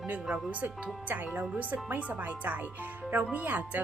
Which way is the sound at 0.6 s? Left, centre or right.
Right.